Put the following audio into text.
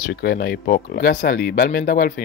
Sekrè nan epòk la. Gras a li, Balmain ta pral fè.